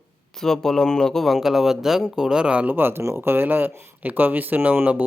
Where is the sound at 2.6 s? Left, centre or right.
Right.